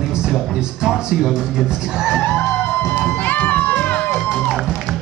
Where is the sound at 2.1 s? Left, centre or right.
Left.